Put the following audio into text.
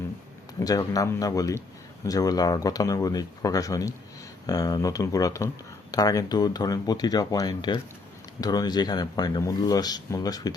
যাই হোক নাম না বলি, যেগুলা গতানুগতিক প্রকাশনী, নতুন পুরাতন, তারা কিন্তু ধরেন প্রতিটা পয়েন্টের, ধরুন যেখানে পয়েন্টে মূল্যস্ফীতি।